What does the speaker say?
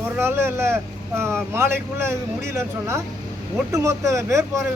ஒரு நாள் இல்லை மாலைக்குள்ளே இது முடியலன்னு சொன்னால் ஒட்டுமொத்த மேற்பார்வை.